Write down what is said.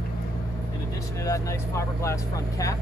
In addition to that nice fiberglass front cap,